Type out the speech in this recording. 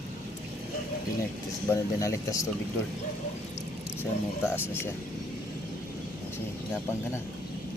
Binalik tas tubig dol. Siya mo taas na siya. Sige, gapang ka na.